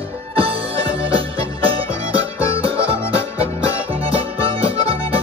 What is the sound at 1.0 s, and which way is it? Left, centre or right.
Music, right.